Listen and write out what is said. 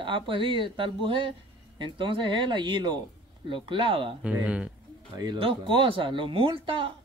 Ah, pues sí, tal bujé. Entonces él allí lo clava. Sí. Ahí lo Dos cosas, lo multa.